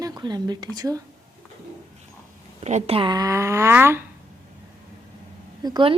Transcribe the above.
ખોળામાં બેઠી છો પ્રથા? કોને?